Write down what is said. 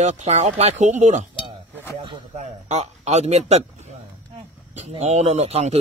ថ្លាអស់ផ្លែឃុំពូណា បាទ ពួកប្រាពួកតា ឲ្យតែមានទឹកអូ នោះថងធ្វើ។